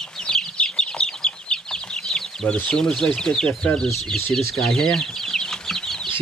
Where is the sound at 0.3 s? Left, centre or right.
Centre.